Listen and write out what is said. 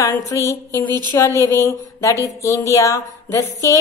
Country in which you are living, that is India, the state.